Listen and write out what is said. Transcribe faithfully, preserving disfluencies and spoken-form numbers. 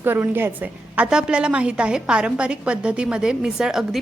करून घ्यायचं आहे. आता आपल्याला माहीत आहे, पारंपरिक पद्धतीमध्ये मिसळ अगदी.